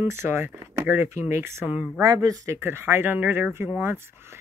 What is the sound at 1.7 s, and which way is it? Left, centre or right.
Speech, right.